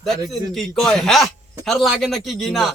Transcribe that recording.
দেখছেন কি কয়? হ্যাঁ, হ্যার লাগে নাকি গিনা?